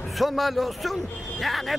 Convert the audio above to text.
Somali olsun. Yani.